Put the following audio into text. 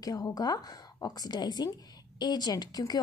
क्या होगा? Oxidising agent, क्योंकि।